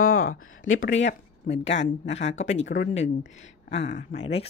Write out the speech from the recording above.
เรียบๆเหมือนกันนะคะ ก็เป็นอีกรุ่นหนึ่ง หมายเลข